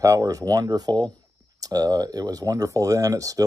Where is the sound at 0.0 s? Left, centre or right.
Right.